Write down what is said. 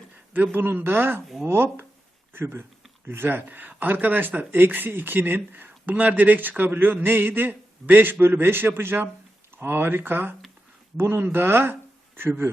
Ve bunun da hop kübü. Güzel. Arkadaşlar eksi 2'nin bunlar direkt çıkabiliyor. Neydi? 5 bölü 5 yapacağım. Harika. Bunun da kübü.